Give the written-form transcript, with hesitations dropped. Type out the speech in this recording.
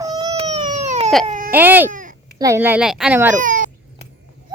એ લાઈ લાઈ લાઈ, આને મારું.